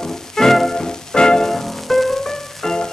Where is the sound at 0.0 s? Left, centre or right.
Centre.